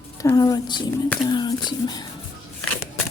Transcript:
ဒါတော့ကြည့်မယ်ဒါတော့ကြည့်မယ်။